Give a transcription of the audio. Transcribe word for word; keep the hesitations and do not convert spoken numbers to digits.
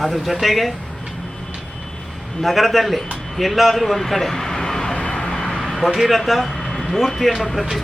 ಅದ್ರ ಜೊತೆಗೆ ನಗರದಲ್ಲಿ ಎಲ್ಲಾದರೂ ಒಂದು ಕಡೆ ಭಗೀರಥ ಮೂರ್ತಿಯನ್ನು ಪ್ರತಿಷ್ಠೆ.